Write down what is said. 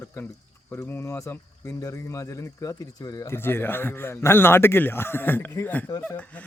വർക്കുണ്ട്. ഒരു 3 മാസം വിന്റർ ഹിമാചലിൽ നിൽക്കുക, തിരിച്ചു വരിക. തിരിച്ചു വരിക. ആ ഒരു plan. എന്നാലും നാട്ടിക്കില്ല. അടുത്ത വർഷം.